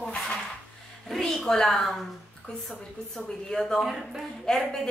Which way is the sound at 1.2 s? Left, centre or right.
Centre.